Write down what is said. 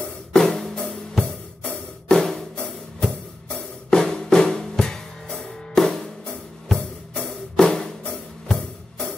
(no speech)